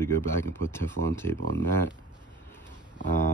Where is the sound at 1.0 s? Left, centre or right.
Right.